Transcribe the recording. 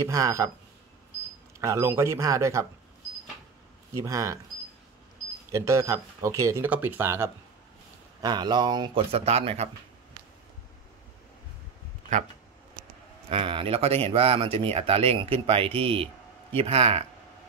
25ครับ ลงก็25ด้วยครับ 25 enter ครับ โอเค ทีนี้ก็ปิดฝาครับ ลองกด start หน่อยครับ ครับ นี่เราก็จะเห็นว่ามันจะมีอัตราเร่งขึ้นไปที่ 25